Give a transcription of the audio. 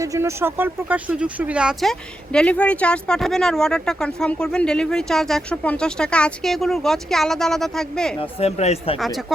জন্য সকল প্রকার সুযোগ সুবিধা আছে। ডেলিভারি চার্জ পাঠাবেন আর অর্ডারটা কনফার্ম করবেন। ডেলিভারি চার্জ 150 টাকা। আজকে এগুলোর গজ কি আলাদা আলাদা থাকবে? না, সেম প্রাইস থাকবে। আচ্ছা।